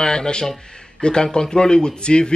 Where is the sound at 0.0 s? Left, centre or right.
Centre.